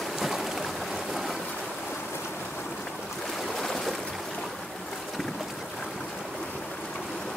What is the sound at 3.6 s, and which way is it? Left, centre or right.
Boat, centre.